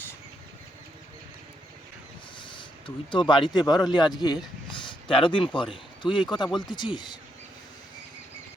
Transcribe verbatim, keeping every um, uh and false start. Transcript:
তুই তো বাড়িতে বেরোলি আজকে তেরো দিন পরে, তুই এই কথা বলতেছিস?